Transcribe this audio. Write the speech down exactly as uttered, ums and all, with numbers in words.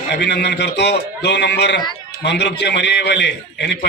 अभिनंदन करतो. दोन नंबर मंद्रुपचे मरियवाले यांनी.